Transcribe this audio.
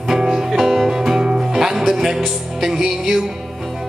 And the next thing he knew,